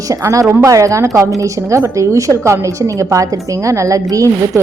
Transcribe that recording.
ஆனால் ரொம்ப அழகான காம்பினேஷனுங்க. But usual combination நீங்கள் பார்த்துருப்பீங்க. நல்லா க்ரீன் வித்.